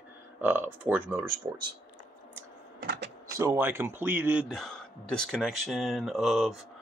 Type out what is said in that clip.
Forge Motorsports. So I completed disconnection of